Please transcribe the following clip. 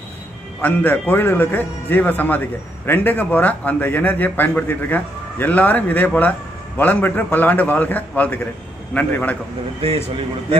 அந்த கோயில்களுக்கு ஜீவ சமாதிக்கு ரெண்டுக்கும் போகிற அந்த எனர்ஜியை பயன்படுத்திட்டு இருக்கேன். எல்லாரும் இதே போல் வளம் பெற்று பல்லாண்டு வாழ்க வாழ்த்துக்கிறேன். நன்றி, வணக்கம். இந்த வித்தையை சொல்லிக் கொடுத்த.